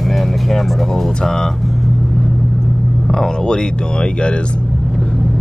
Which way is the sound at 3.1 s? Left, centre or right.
Left.